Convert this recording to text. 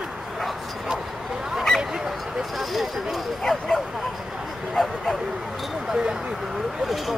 Comunque, Enrico, volevo.